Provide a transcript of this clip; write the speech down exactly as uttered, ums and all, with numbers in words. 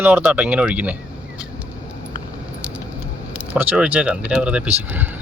ഓർത്താട്ടോ ഇങ്ങനെ ഒഴിക്കുന്നേ. കുറച്ച് ഒഴിച്ചേക്കാം, എന്തിനാ വെറുതെ പിശിക്കുന്നു.